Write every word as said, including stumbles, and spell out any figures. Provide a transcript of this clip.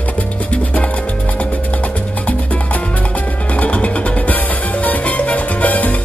(no speech)